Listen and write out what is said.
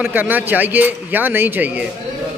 करना चाहिए या नहीं चाहिए।